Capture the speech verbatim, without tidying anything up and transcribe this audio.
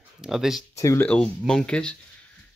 Are these two little monkeys?